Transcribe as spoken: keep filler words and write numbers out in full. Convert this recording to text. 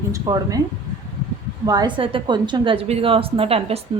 వెలిగించుకోవడమే. Voice అయితే కొంచెం గజిబిజిగా వస్తున్నట్టు అనిపిస్తుంది.